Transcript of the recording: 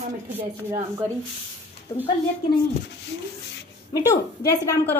मिट्ठू जय श्री राम करी, तुम कर लिया कि नहीं? मिट्ठू जय श्री राम करो।